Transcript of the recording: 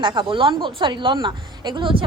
দেখাবো। Loan, sorry loan না, এগুলো হচ্ছে।